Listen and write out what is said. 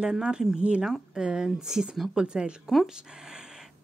على نار مهيله، نسيت ما قلتها لكمش.